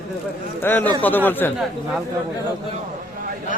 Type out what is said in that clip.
এই লোক কত বলছেন?